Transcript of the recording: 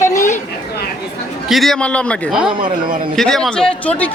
কি দিয়ে মারলো আপনাকে? কি দিয়ে মারলো? চটি।